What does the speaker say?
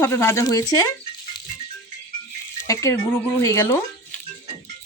ভাবে ভাজা হয়েছে, একের গুঁড়ো গুঁড়ো হয়ে গেল।